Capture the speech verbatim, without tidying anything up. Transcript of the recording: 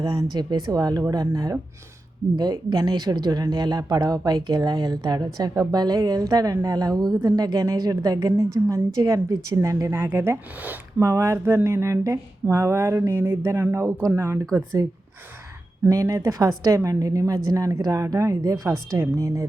అని చెప్పేసి వాళ్ళు కూడా అన్నారు. ఇంకా గణేశుడు చూడండి ఎలా పడవ పైకి ఎలా వెళ్తాడో, చక్కగా భలే వెళ్తాడండి. అలా ఊగుతుండే గణేశుడి దగ్గర నుంచి మంచిగా అనిపించిందండి నాకైతే. మా వారితో నేనంటే మా వారు నేను ఇద్దరం నవ్వుకున్నామండి కొద్దిసేపు. నేనైతే ఫస్ట్ టైం అండి నిమజ్జనానికి రావడం, ఇదే ఫస్ట్ టైం నేనైతే.